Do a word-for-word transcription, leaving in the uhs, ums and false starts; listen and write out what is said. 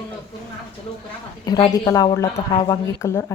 राधिकाला आवडला तर हा वांगी कलर.